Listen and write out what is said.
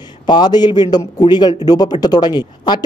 പാതയിൽ വീണ്ടും കുഴികൾ രൂപപ്പെട്ടു തുടങ്ങി.